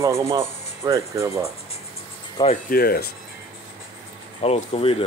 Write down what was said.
Haluanko mä Veikka jotain? Kaikki jees. Haluatko video?